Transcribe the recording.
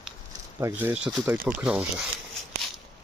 Także jeszcze tutaj pokrążę.